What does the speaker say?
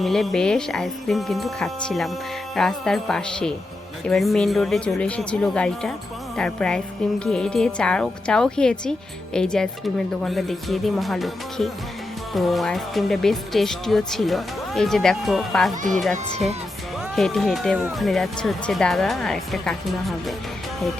মিলে বেশ আইসক্রিম কিন্তু খাচ্ছিলাম রাস্তার পাশে। এবার মেন রোডে চলে এসেছিলো গাড়িটা, তারপর আইসক্রিম খেয়ে টেয়ে চাও খেয়েছি। এই যে আইসক্রিমের দোকানটা দেখিয়ে দিই, মহালক্ষ্মী। তো আইসক্রিমটা বেশ টেস্টিও ছিল। এই যে দেখো পাশ দিয়ে যাচ্ছে হেঁটে হেঁটে, ওখানে যাচ্ছে হচ্ছে দাদা আর একটা কাকিমা হবে হেঁটে।